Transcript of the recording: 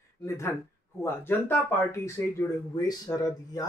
निधन हुआ। जनता पार्टी से जुड़े हुए शरद यादव।